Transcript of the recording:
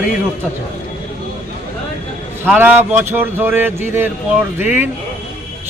নারীর অত্যাচার সারা বছর ধরে দিনের পর দিন।